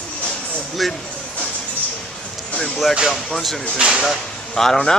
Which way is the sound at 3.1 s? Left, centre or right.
Centre.